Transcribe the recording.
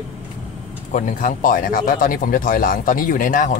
กดหนึ่งครั้งปล่อยนะครับ แล้วตอนนี้ผมจะถอยหลัง ตอนนี้อยู่ในหน้าของ